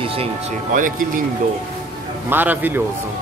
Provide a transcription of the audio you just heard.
Gente, olha que lindo. Maravilhoso.